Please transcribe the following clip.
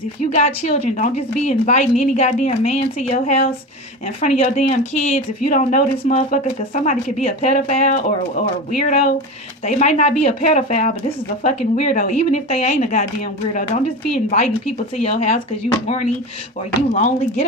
If you got children, don't just be inviting any goddamn man to your house in front of your damn kids if you don't know this motherfucker, because somebody could be a pedophile or a weirdo. They might not be a pedophile, but this is a fucking weirdo. Even if they ain't a goddamn weirdo, don't just be inviting people to your house because you horny or you lonely. Get